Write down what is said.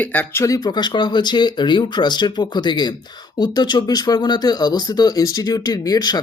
Actually প্রকাশ করা হয়েছে রিউ ট্রাস্টের পক্ষ থেকে। উত্তর 24 পরগনাতে অবস্থিত ইনস্টিটিউটটির বিএড শাখা।